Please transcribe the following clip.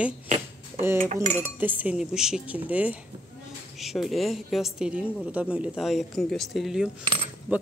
Bunun da deseni bu şekilde. Şöyle göstereyim. Burada böyle daha yakın gösteriliyor.